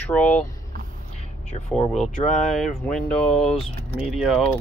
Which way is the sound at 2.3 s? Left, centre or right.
Centre.